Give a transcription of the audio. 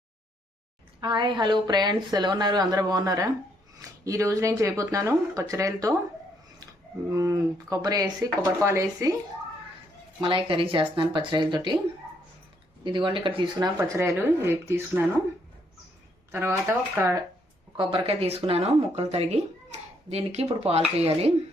Hi hello friends, ఎలా ఉన్నారు? అందరూ బాగున్నారా? ఈరోజు నేను చేయబోతున్నాను పచ్చిరాయలతో కొబ్బరి వేసి, కొబ్బరి పాలు వేసి మలాయి కర్రీ చేస్తున్నాను పచ్చిరాయలతోటి. ఇదిగోండి, ఇక్కడ తీసుకున్నాను పచ్చిరాయలు వేపి తీసుకున్నాను. తర్వాత ఒక కొబ్బరికాయ తీసుకున్నాను ముక్కలు తరిగి. దీనికి ఇప్పుడు పాలు చేయాలి.